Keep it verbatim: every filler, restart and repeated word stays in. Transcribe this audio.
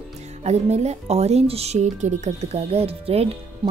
அது மேலே orange shade கிடைக்கிறதுக்காக red.